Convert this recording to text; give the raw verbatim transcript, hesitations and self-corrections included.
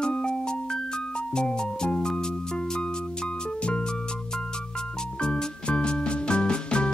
(no speech)